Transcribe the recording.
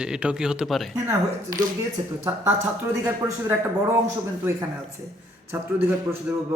এটাও কি হতে পারে? হ্যাঁ, না, যোগ দিয়েছে তো। তার ছাত্র অধিকার পরিষদের একটা বড় অংশ কিন্তু এখানে আছে। ছাত্র অধিকার পরিষদের।